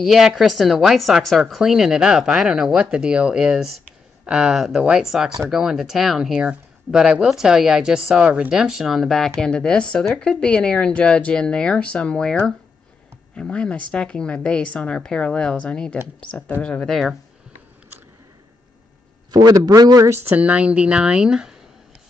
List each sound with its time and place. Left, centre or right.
0.0 s a woman's voice: centre
16.8 s a woman's voice: centre
19.3 s a man's voice: right
20.3 s speech: centre